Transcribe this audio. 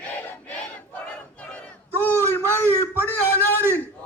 தூய்மை பணியாளரின்.